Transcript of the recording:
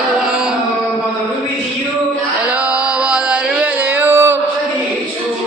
మొదలు విధియు.